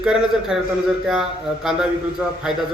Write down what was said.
शेतकऱ्यांना जर खऱ्या अर्थानं जर त्या कांदा विक्रीचा फायदा जर